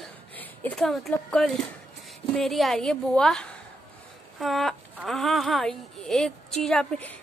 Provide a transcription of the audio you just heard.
इसका मतलब कल मेरी आ रही है बुआ। हाँ हाँ हाँ, एक चीज़ आप।